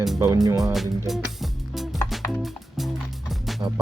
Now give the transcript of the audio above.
Yan, baon yung alin dyan.